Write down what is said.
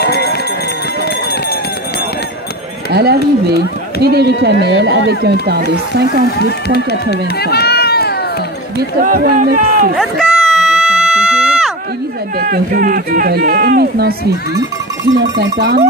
À l'arrivée, Frédéric Hamel avec un temps de 58,85. 58,96. Elisabeth Rouleau du Relais est maintenant suivie du Mont-Sainte-Anne.